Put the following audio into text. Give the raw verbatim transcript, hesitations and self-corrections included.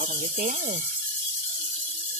Bằng cái chén luôn.